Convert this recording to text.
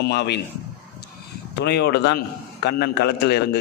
துணையோடு தான் கண்ணன் களத்தில்.